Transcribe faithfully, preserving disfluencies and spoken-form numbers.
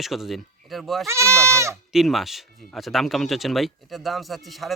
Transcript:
কতদিন? এটার বয়স তিন মাস ভাইয়া। তিন মাস। জি। আচ্ছা, দাম কেমন চাচ্ছেন ভাই? এটার দাম চাচ্ছি সাড়ে।